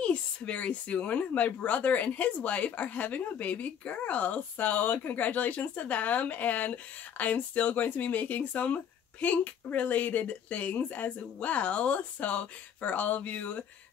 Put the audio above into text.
niece very soon. My brother and his wife are having a baby girl, so congratulations to them, and I'm still going to be making some pink related things as well. So for all of you